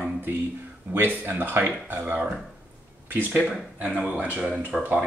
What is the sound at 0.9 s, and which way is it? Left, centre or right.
Speech, right.